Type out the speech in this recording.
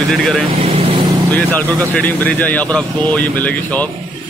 Visit करें। तो ये सियालकोट का स्टेडियम ब्रिज है, यहाँ पर आपको ये मिलेगी शॉप।